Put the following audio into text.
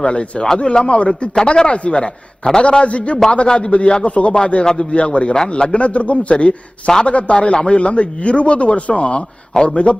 வேலையை செய்வார். அதுவும் இல்லாம அவருக்கு கடகராசி வேற, கடகராசிக்கு பாதகாதிபதியாக சுகபாதகாதிபதியாக வருகிறான். லக்னத்திற்கும் சரி சாதகத்தாரையில் அமையுள்ள அந்த 20 வருஷம் அவர் மிக